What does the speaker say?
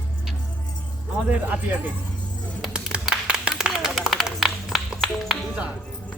আমাদের আতিয়াকে।